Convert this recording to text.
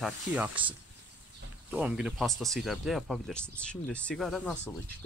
Ki yaksın. Doğum günü pastasıyla bile yapabilirsiniz. Şimdi sigara nasıl içilir?